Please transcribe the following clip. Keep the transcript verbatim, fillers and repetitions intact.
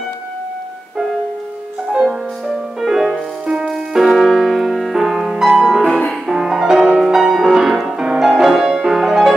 (no speech)